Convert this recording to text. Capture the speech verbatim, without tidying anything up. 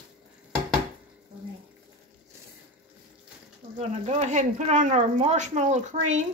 We're gonna go ahead and put on our marshmallow cream.